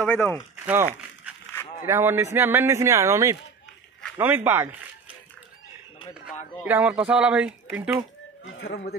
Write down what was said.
ହଁ, ଇଟା ଆମର ନିସିନିଆ, ମେନ୍ ନିସିନିଆ ନମିତ, ନମିତ ବାଗ। ଇଟା ଆମର ତସାବାଲା ଭାଇ ପିଣ୍ଟୁ।